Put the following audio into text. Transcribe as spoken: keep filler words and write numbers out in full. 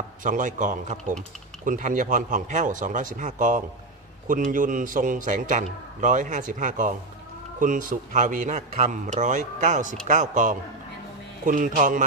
สองร้อยกองครับผม คุณธัญพรผ่องแผ้ว สองร้อยสิบห้า กอง คุณยุนทรงแสงจันทร์ หนึ่งร้อยห้าสิบห้า กอง คุณสุภาวีนาคคำ หนึ่งร้อยเก้าสิบเก้า กอง คุณทองมา